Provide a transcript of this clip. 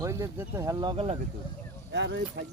হইলে যে তো হ্যাঁ লগে লাগে তো আর ওই।